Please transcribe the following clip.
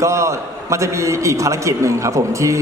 ก็มันจะมีอีกภารกิจหนึ่งครับผมที่